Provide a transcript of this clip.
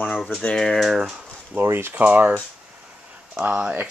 One over there, Lori's car,